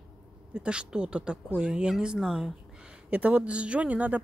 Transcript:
Это что-то такое, я не знаю. Это вот с Джонни надо.